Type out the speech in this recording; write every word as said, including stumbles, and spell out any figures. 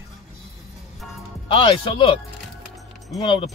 All right, so look, we went over the